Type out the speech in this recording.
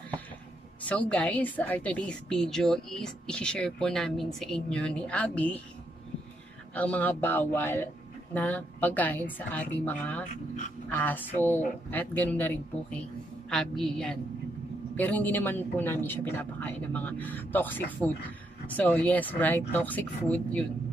So guys, our today's video is i-share po namin sa inyo ni Abby ang mga bawal na pagkain sa ating mga aso. At ganun na rin po kay Abby yan. Pero hindi naman po namin siya pinapakain ng mga toxic food. So yes, right, toxic food yun.